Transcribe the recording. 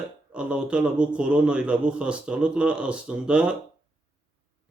Allahu Teala bu koronayla, bu hastalıkla aslında.